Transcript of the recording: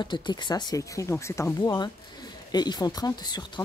Texas, il y a écrit, donc c'est en bois, hein. Et ils font 30 sur 30.